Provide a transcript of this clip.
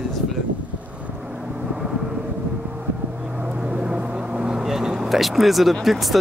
Täuscht mich so, da birgt's da